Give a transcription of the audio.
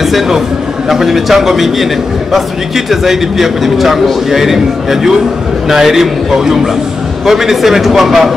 Send off na kwenye michango mingine, basi tujikite zaidi pia kwenye michango ya elimu ya juu na elimu kwa ujumla. Kwa hiyo mimi niseme tu kwamba